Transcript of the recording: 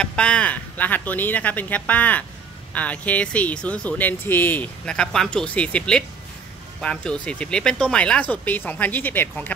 Kappa รหัสตัวนี้นะครับเป็น Kappa K400NT นะครับความจุ 40 ลิตร ความจุ 40 ลิตร เป็นตัวใหม่ล่าสุดปี 2021 ของ